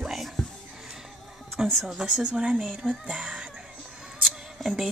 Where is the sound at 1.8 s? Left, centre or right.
Centre.